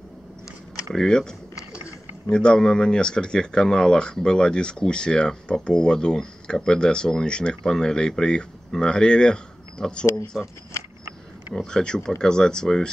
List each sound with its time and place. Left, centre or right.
0.9 s speech: centre
10.3 s speech: centre
11.5 s speech: centre